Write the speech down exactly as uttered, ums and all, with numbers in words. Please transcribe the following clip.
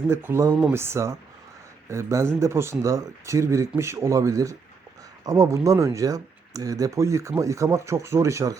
De kullanılmamışsa e, benzin deposunda kir birikmiş olabilir. Ama bundan önce e, depoyu yıkama, yıkamak çok zor iş arkadaşlar.